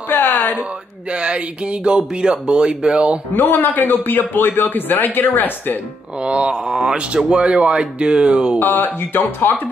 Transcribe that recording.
Bad. Oh, Daddy, can you go beat up Bully Bill? No, I'm not going to go beat up Bully Bill because then I get arrested. Oh, so what do I do? You don't talk to